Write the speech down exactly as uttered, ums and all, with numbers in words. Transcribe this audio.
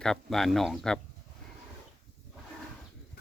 ครับบ้านหนองครับ